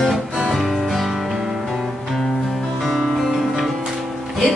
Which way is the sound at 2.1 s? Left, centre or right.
Centre.